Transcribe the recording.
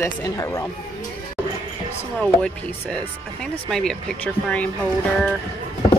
This in her room. Some little wood pieces. I think this might be a picture frame holder.